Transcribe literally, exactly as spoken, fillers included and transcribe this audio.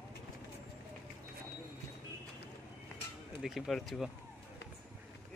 ଦେଖିପାରୁଥିବ।